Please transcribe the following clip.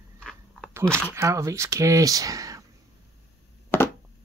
Push it out of its case.